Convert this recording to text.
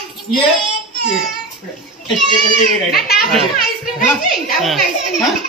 ଇଏ। ନା, ତାପରେ ମୁଁ ଆଇସ୍କ୍ରିମ୍ ଖାଇଛି, ତାପରେ ଆଇସ୍କ୍ରିମ୍।